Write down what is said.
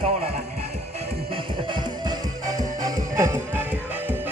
ก่าแล้วล่ะ